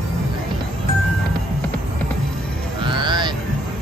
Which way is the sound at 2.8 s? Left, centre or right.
Centre.